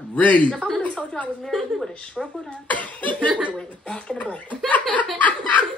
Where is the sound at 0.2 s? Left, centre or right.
Left.